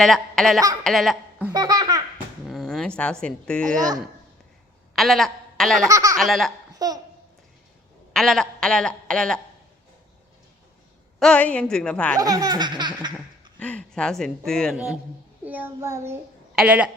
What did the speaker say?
ละ อะละละ อะละละ สาวเส้นตื้น อะละละ อะละละ อะละละ อะละละ อะละละ อะละละ เอ้ย ยังถึงหน้าผาก สาวเส้นตื้น อะละละ